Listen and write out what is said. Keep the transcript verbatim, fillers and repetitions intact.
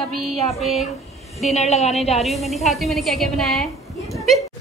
अभी यहाँ पे डिनर लगाने जा रही हूँ। मैं दिखाती हूँ मैंने क्या क्या बनाया है।